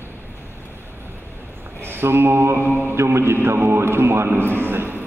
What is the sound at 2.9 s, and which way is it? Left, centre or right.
Mantra, right.